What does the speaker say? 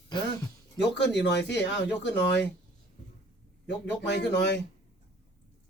ฮะยกขึ้นอีกหน่อยสิอ้าวยกขึ้นหน่อย ยกไม้ขึ้นหน่อย